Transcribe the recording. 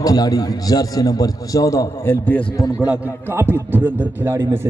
खिलाड़ी Jersey number 14 LBS Bangada की काफी धुरंधर खिलाड़ी में से।